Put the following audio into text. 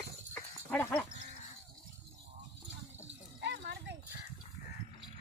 हड़ा, हड़ा।